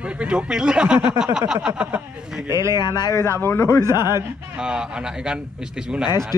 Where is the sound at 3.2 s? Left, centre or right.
Left.